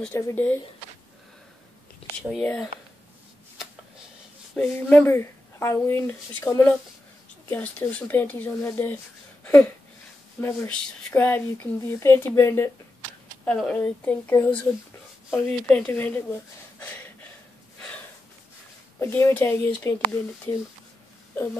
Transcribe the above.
Every day. So yeah. Maybe remember, Halloween is coming up. You gotta steal some panties on that day. Remember, subscribe, you can be a panty bandit. I don't really think girls would want to be a panty bandit, but my gamer tag is Panty Bandit 2.